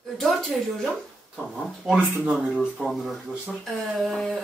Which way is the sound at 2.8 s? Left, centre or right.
Centre.